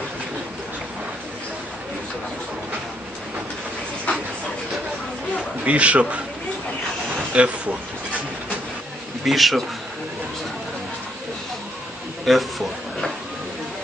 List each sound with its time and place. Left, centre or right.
5.6 s a man's voice: right
7.3 s a man's voice: right
9.2 s a man's voice: centre
12.3 s a man's voice: centre